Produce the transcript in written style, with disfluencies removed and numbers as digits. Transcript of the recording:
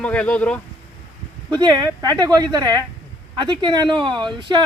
ಮಗ ಎಲ್ಲೋದ್ರು? ಬುದ್ಧಿ ಪೇಟೆಗೆ ಹೋಗಿದ್ದಾರೆ. ಅದಕ್ಕೆ ನಾನು ವಿಷಯ.